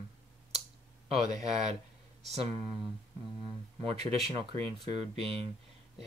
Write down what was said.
Oh, they had some more traditional Korean food being they